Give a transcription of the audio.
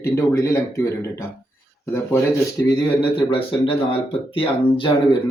8-ന്റെ ഉള്ളിൽ ലെങ്ത് വരുന്നുണ്ട് കേട്ടോ. അതേപോലെ ചെസ്റ്റ് വീതി വരുന്നത് XXLന്റെ 45 ആണ് വരുന്നത്.